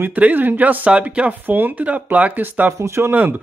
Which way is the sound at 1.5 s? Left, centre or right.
Right.